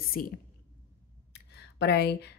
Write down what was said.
See. But I